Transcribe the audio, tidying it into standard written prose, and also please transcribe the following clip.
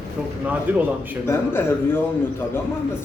Çok nadir olan bir şey. Ben de her rüya olmuyor tabii ama mesela.